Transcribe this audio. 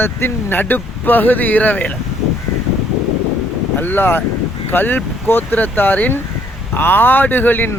நடுப்பகுதி இரவேல அல்லாஹ் கல்ப் கோத்திரத்தாரின் ஆடுகளின்.